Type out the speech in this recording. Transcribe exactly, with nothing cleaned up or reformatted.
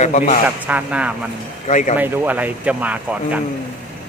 พรุ่งนี้กับชาติหน้ามัน ใกล้กัน ไม่รู้อะไรจะมาก่อนกัน อืม